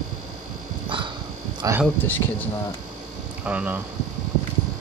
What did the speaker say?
I hope this kid's not, I don't know.